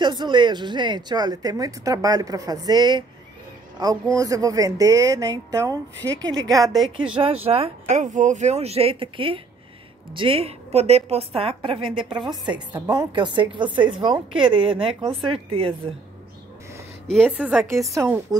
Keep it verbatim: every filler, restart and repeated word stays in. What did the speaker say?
Azulejo, gente, olha, tem muito trabalho para fazer. Alguns eu vou vender, né? Então, fiquem ligados aí que já já eu vou ver um jeito aqui de poder postar para vender para vocês, tá bom? Que eu sei que vocês vão querer, né? Com certeza. E esses aqui são os